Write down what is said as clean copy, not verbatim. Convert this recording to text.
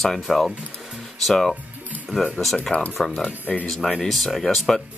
Seinfeld. So, the sitcom from the 80s and 90s, I guess. But